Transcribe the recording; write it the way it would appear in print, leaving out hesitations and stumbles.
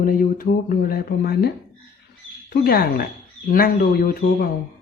ใน YouTube ดูอะไรประมาณเนี้ย ทุกอย่างแหละ นั่งดู YouTube เอา